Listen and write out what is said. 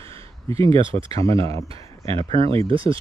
You can guess what's coming up. And apparently this is